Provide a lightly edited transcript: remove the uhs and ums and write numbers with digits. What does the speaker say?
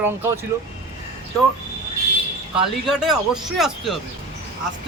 লঙ্কাও ছিল। তো কালীঘাটে অবশ্যই আসতে হবে, আসতে।